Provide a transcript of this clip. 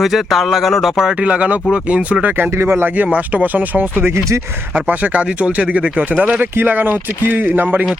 হয়েছে, তার লাগানো, ডপারাটি লাগানো, পুরো ইনসুলেটর ক্যান্টিলিভার লাগিয়ে মাস্টও বসানো সমস্ত দেখিয়েছি। আর পাশে কাজই চলছে এদিকে দেখতে পাচ্ছেন। দাদা, এটা কি লাগানো হচ্ছে, কি নাম্বারিং হচ্ছে?